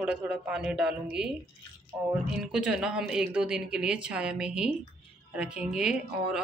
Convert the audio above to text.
थोड़ा थोड़ा पानी डालूंगी और इनको जो है ना हम 1-2 दिन के लिए छाया में ही रखेंगे। और।